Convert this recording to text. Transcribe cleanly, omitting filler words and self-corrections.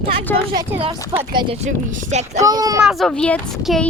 Tak, możecie nas spotkać oczywiście. Koło Mazowieckiej.